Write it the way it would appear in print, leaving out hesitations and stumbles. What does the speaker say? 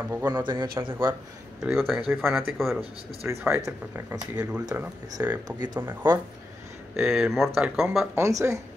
Tampoco no he tenido chance de jugar. Yo digo, también soy fanático de los Street Fighter, pues me conseguí el Ultra, ¿no? Que se ve un poquito mejor. Mortal Kombat 11.